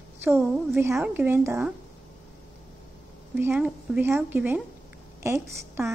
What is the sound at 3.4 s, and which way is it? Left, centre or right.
A woman's voice, centre.